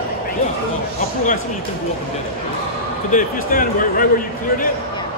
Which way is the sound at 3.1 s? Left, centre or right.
Left.